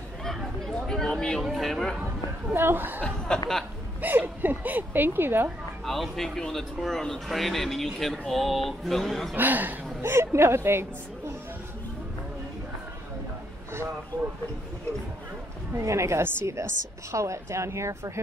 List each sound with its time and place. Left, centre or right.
0.2 s a sound: centre
1.4 s speech: centre
2.5 s speech: right
3.1 s speech: centre
4.0 s a woman's voice: right
5.9 s speech: centre
9.3 s a woman's voice: right
10.0 s a woman's voice: right
15.7 s a woman's voice: right